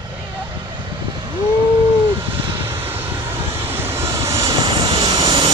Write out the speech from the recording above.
Woo!